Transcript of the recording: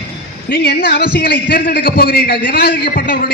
நீங்க என்ன அரசியலை தேர்ந்தெடுக்க போகிறீர்கள்? நிராகரிக்கப்பட்டவருடைய.